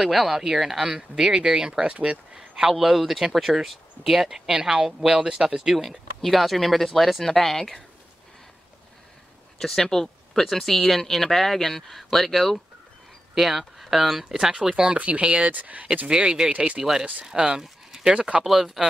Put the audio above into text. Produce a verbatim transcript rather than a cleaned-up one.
Well out here, and I'm very, very impressed with how low the temperatures get and how well this stuff is doing. You guys remember this lettuce in the bag? Just simple, put some seed in, in a bag and let it go. Yeah, um, it's actually formed a few heads. It's very, very tasty lettuce. Um, there's a couple of uh,